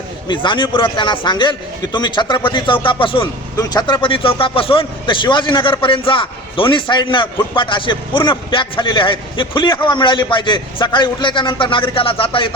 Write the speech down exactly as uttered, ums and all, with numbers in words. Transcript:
मी जाणीवपूर्वक त्यांना सांगेल की तुम्ही छत्रपती चौकापासून तुम्ही छत्रपती चौकापासून तर शिवाजीनगरपर्यंत जा, दोन्ही साईडनं फुटपाथ असे पूर्ण पॅक झालेले आहेत. ही खुली हवा मिळाली पाहिजे. सकाळी उठल्याच्या नंतर नागरिकाला जाता येता.